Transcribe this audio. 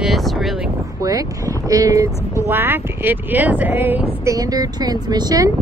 This really quick. It's black. It is a standard transmission.